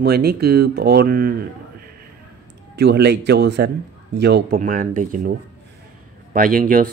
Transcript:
មួយនេះគឺបងអូនជួសលេខចូលសិនយកប្រមាណទៅជំនួសបើយើងយក។